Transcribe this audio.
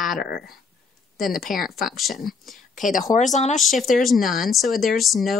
Than the parent function. Okay, the horizontal shift, there's none, so there's no